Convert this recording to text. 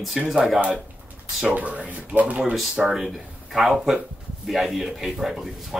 As soon as I got sober, I mean, Loverboy was started, Kyle put the idea to paper, I believe, in